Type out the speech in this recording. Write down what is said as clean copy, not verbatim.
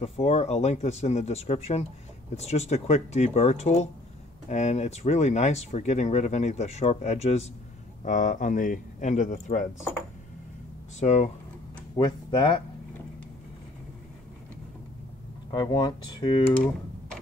Before, I'll link this in the description. It's just a quick deburr tool, and it's really nice for getting rid of any of the sharp edges on the end of the threads. So with that, I want to